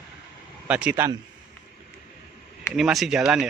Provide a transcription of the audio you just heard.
Pacitan. Ini masih jalan ya.